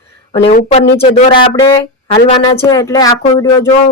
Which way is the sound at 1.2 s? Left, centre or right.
Left.